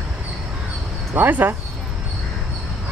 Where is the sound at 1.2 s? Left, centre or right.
Right.